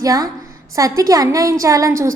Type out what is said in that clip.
సత్యకి అన్యాయం చేయాలని.